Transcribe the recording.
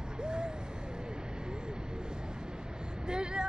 Déjà.